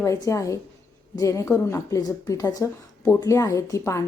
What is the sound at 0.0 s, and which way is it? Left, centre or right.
Speech, left.